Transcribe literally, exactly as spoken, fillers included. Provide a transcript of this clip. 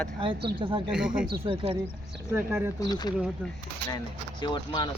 आहे तुमच्यासारख्या लोकांचं सहकार्य, सहकार्यातून सगळं होतं. नाही नाही, शेवट माणूस.